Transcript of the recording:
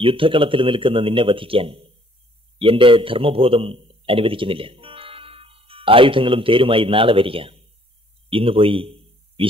യുദ്ധക്കളത്തിൽ നിൽക്കുന്ന നിന്നെ വധിക്കാൻ എന്റെ ധർമ്മബോധം അനുവദിക്കുന്നില്ല. ആയുധങ്ങളും തേരുമായി നാളെ വരിക. ഇന്ന് പോയി.